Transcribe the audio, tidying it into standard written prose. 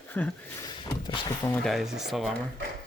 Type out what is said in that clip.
Трошки помиляюсь зі словами.